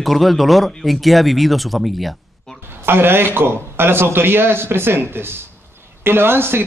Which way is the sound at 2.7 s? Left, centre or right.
Right.